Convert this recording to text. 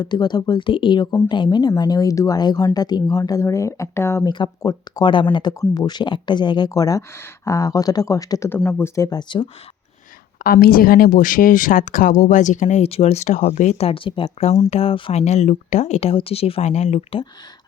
সত্যি কথা বলতে এইরকম টাইমে না, মানে ওই 2-2.5 ঘন্টা 3 ঘন্টা ধরে একটা মেকআপ করা, মানে এতক্ষণ বসে একটা জায়গায় করা কতটা কষ্ট তো তোমরা বুঝতেই পারছো। আমি যেখানে বসে স্বাদ খাবো বা যেখানে রিচুয়ালসটা হবে তার যে ব্যাকগ্রাউন্ডটা, ফাইনাল লুকটা, এটা হচ্ছে সেই ফাইনাল লুকটা।